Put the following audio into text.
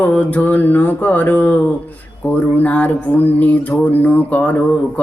ধন্য করো, করুণার পুণ্যে ধন্য করো।